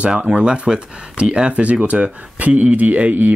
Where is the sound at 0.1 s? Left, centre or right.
Centre.